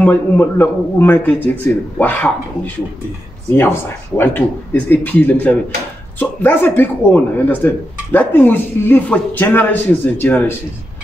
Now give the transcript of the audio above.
uMichael Jackson wahamba kulishow inyawo zakhe 1 2 ephile emhlabeni. So that's a big honor, you understand? That thing will live for generations and generations.